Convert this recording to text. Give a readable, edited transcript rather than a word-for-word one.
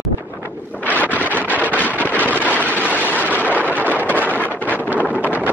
(no speech)